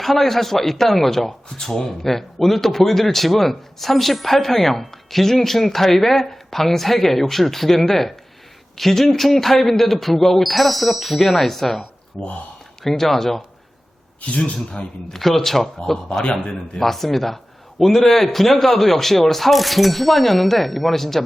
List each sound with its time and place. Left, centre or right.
0.0 s a man's voice: centre
12.8 s a man's voice: centre
14.2 s a man's voice: left
15.1 s a man's voice: centre
16.2 s a man's voice: left
16.7 s a man's voice: centre